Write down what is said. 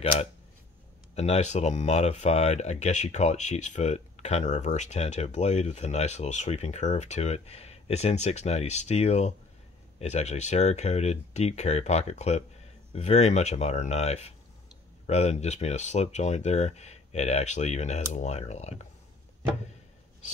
Got a nice little modified, I guess you'd call it sheep's foot, kind of reverse tanto blade with a nice little sweeping curve to it. It's N690 steel. It's actually Cerakoted, deep carry pocket clip, very much a modern knife. Rather than just being a slip joint there, it actually even has a liner lock.